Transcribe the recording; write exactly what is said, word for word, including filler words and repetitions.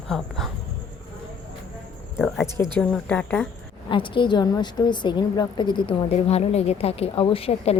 তো আজকের জন্য টাটা। আজকে এই জন্মাষ্টমীর সেকেন্ড ব্লগটা যদি তোমাদের ভালো লেগে থাকে, অবশ্যই একটা।